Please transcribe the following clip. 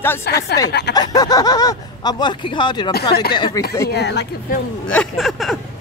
Don't stress me. I'm working hard here. I'm trying to get everything. Yeah, like a filmmaker.